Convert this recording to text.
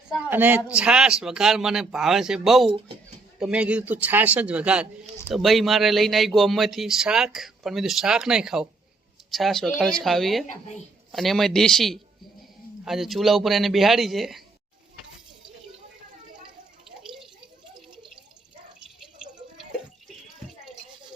અને છાશ વઘાર મને ભાવે છે બહુ, તો મેં કીધું તું છાશ જ વઘાર. તો ભાઈ મારે લઈને આવી ગોમમાંથી શાક, પણ મેં કીધું શાક નહીં ખાવ, છાશ વઘાર જ ખાવી છે. અને એમાં દેશી આજે ચૂલા ઉપર એને બિહાડી છે.